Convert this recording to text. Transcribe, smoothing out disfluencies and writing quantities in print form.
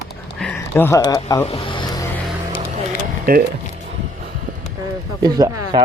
เอา เออ ขอบคุณค่ะ ครับ